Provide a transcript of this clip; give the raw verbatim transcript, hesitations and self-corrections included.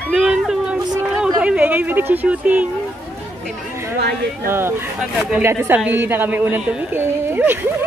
Naman tuwan na. Huwag kayo maingay, may nagsishooting. Quiet na. Oh. Huwag natin sabihin na kami unang tumikim.